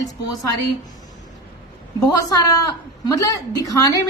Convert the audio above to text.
बहुत सारा मतलब दिखाने में।